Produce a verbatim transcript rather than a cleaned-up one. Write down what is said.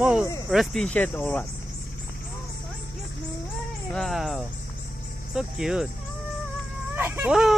Small resting shed or what? Wow, so cute. Wow.